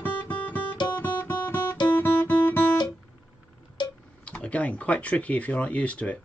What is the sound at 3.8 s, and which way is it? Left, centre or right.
Tick-tock, left.